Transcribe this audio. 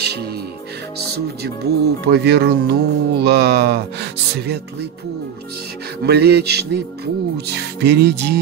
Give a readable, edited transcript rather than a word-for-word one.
Судьбу повернула, светлый путь, Млечный путь впереди.